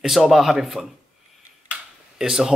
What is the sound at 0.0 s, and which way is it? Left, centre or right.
Speech, centre.